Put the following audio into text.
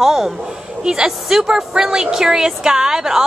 Home. He's a super friendly, curious guy, but